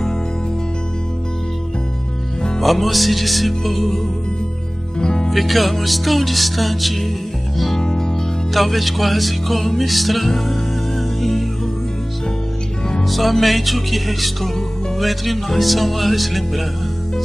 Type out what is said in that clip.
O amor se dissipou, ficamos tão distantes, talvez quase como estranhos. Somente o que restou entre nós são as lembranças.